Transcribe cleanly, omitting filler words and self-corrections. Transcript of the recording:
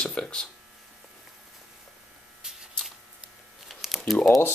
Crucifix. You also